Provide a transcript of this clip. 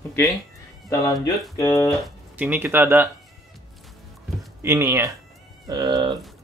Oke, kita lanjut ke sini, kita ada ini ya.